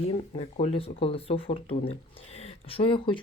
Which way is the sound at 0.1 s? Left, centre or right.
Left.